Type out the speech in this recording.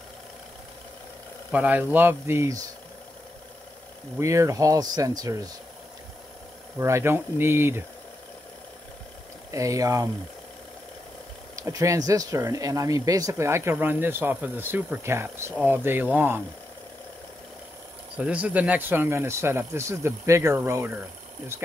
But I love these weird Hall sensors where I don't need a transistor. And I mean, basically I could run this off of the supercaps all day long. So this is the next one I'm going to set up. This is the bigger rotor. This